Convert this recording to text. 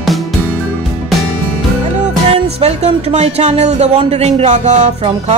Hello friends, welcome to my channel The Wandering Raga from